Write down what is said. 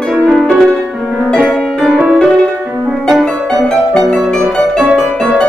(no speech)